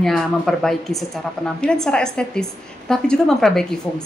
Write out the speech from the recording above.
Memperbaiki secara penampilan, secara estetis, tapi juga memperbaiki fungsi.